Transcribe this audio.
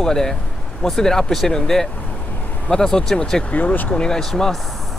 画でもうすでにアップしてるんで、またそっちもチェックよろしくお願いします。